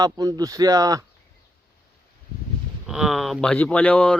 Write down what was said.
आपण दुसऱ्या भाजीपाल्यावर.